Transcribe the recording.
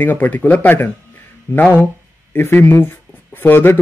A particular pattern. Now if we move further.